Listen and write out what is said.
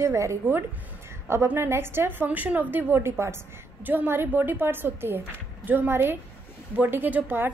Very good. अब अपना next है function of the body parts. जो हमारी बॉडी पार्ट्स होती है, जो हमारे बॉडी के जो पार्ट।